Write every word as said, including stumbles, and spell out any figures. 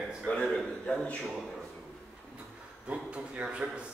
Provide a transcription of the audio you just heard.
Валерій, я нічого не розумію. Тут, тут я вже без.